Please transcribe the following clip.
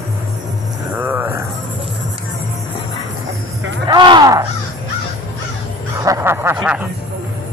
Ah!